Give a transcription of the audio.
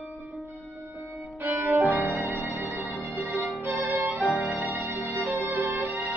(no speech)